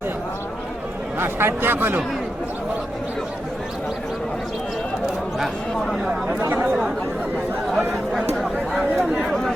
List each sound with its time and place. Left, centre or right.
1.2 s speech: right
6.5 s chatter: right
7.8 s chatter: centre